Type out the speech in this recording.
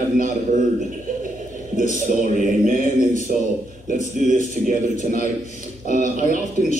Have not heard this story, amen. And so let's do this together tonight. I often